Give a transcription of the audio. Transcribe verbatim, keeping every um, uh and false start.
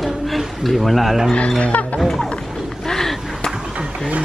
Hindi mo na alam nangyari. Okay.